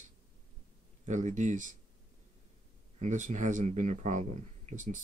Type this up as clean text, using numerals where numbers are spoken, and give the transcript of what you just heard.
LEDs, and this one hasn't been a problem. This one's